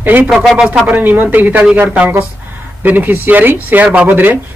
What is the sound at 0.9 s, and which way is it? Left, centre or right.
Speech, right.